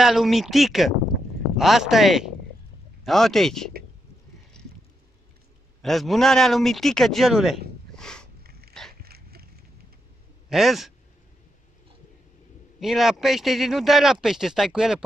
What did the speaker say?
Lui Mitică. Asta e. Ia uite aici. Răzbunarea lui Mitică, gelule. Vezi? E la pește, zici, nu dai la pește, stai cu ele pe